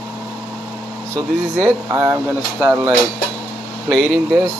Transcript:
So this is it. I'm gonna start like plating this.